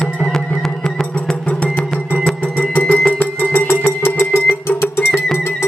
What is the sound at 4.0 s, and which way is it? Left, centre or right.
Music, left.